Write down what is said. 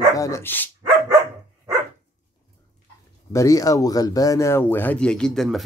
بريئة وغلبانة وهادية جدا، ما.